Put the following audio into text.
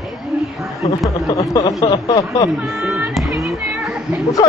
What kind